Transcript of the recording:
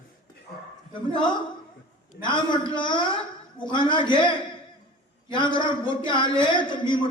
तर म्हणे हो. म्या म्हटलं उखाणा घे, त्या घरात गोटे आले तर मी.